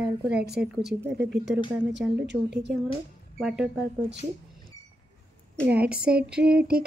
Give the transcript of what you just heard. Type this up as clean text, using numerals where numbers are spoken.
ବେଳକୁ ରାଇଟ୍ ସାଇଡ଼୍କୁ ଯିବୁ। ଏବେ ଭିତରକୁ ଆମେ ଚାଲିଲୁ, ଯେଉଁଠିକି ଆମର ୱାଟର ପାର୍କ ଅଛି। ରାଇଟ୍ ସାଇଡ଼୍ରେ ଠିକ୍।